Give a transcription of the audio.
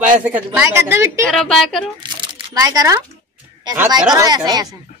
Bye ऐसे कर, bye कर दो बिट्टी। करो, बाय करो। बाय करो। ऐसे बाय करो, ऐसे, ऐसे।